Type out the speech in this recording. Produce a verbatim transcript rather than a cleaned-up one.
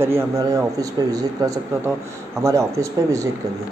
करिए, हमारे ऑफिस पे विजिट कर सकते हो तो हमारे ऑफिस पे विजिट करिए।